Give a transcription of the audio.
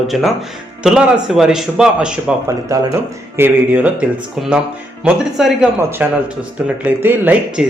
రోజున తులారాశి వారి శుభ అశుభ ఫలితాలను ఈ వీడియోలో తెలుసుకుందాం. మొదటిసారిగా మా ఛానల్ చూస్తున్నట్లయితే లైక్ చేసి.